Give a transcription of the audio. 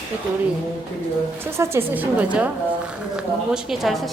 이렇게 우리 추사체 쓰신 거죠? 너무 멋있게 잘 쓰신.